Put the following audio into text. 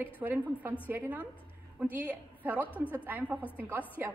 Direktorin von Franz Ferdinand und die verrot uns jetzt einfach, was den Gast hier